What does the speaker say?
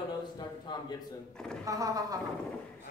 Don't know, this is Dr. Tom Gibson. Ha ha ha ha ha.